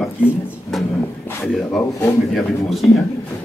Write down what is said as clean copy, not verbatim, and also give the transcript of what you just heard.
Martine, elle est là-bas au fond, mais vient avec nous aussi. Hein.